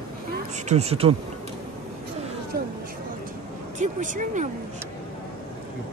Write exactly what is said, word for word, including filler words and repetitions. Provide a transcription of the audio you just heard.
Sütun sütun. Tek başına mı yapmış?